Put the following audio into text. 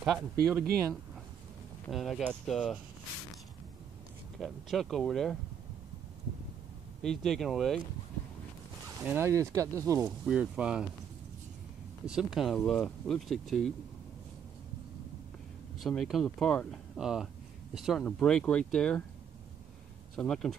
Cotton field again, and I got Captain Chuck over there. He's digging away, and I just got this little weird find. It's some kind of lipstick tube. Something comes apart. It's starting to break right there, so I'm not going to.